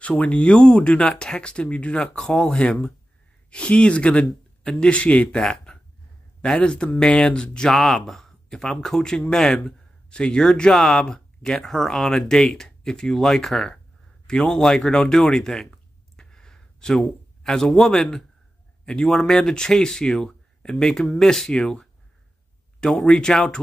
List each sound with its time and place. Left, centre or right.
0.0 s speech: left
7.7 s speech: centre